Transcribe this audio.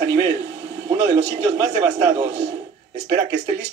A nivel, uno de los sitios más devastados. Espera que esté listo.